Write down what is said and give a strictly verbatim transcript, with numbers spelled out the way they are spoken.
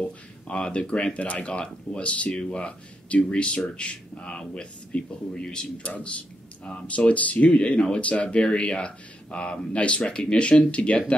Uh, the grant that I got was to uh, do research uh, with people who were using drugs. Um, so it's huge, you know, it's a very uh, um, nice recognition to get that.